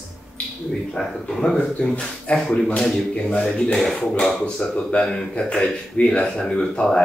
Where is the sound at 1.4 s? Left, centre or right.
Centre.